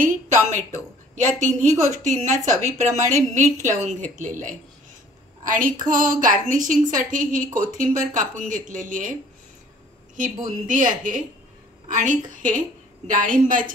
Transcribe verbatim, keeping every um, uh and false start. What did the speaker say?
Tomato या तिन्ही गोष्टींना चवीप्रमाणे मीठ लावून घेतलेलं आहे. आणि गार्निशिंगसाठी ही कोथिंबीर कापून घेतलेली आहे, ही बुंदी आहे आणि हे डाळिंबाचे.